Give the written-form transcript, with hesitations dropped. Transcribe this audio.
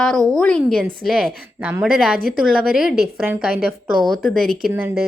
Are all Indians അല്ലേ? നമ്മുടെ രാജ്യത്തുള്ളവർ different kind of cloth ധരിക്കുന്നുണ്ട്.